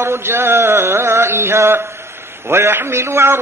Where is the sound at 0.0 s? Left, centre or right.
Right.